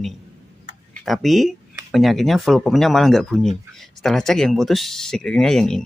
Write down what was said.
Tapi penyakitnya fuel pumpnya malah nggak bunyi. Setelah cek yang putus sikringnya yang ini.